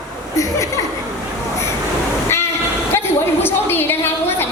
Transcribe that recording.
อ่ะก็ถือว่าเป็นผู้โชคดีนะคะเพราะว่าสาม